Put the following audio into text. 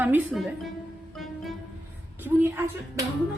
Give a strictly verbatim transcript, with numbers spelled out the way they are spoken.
미스인데? 기분이 아주 너무나.